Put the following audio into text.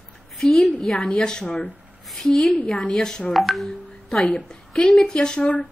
Feel يعني يشعر، feel يعني يشعر. طيب كلمة يشعر.